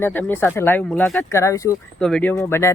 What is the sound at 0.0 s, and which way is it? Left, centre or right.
Speech, centre.